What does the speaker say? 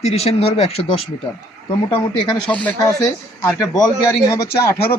30 M ধরবে 110 metre. তো মোটামুটি এখানে সব লেখা আছে। আর এটা বল বিয়ারিং হবে হচ্ছে 18।